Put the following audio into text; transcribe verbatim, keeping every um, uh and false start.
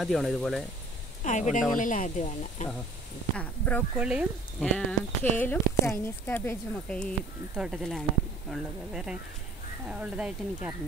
ആദ്യമാണോ ഇതുപോലെ? ആ, ഇവിടങ്ങളിൽ ആദ്യമാണ്. ആ ബ്രോക്കോളിയും കേലും ചൈനീസ് കാബേജും ഒക്കെ ഈ തോട്ടത്തിലാണ് ഉള്ളത്. വേറെ ഉള്ളതായിട്ട് എനിക്കറിഞ്ഞു.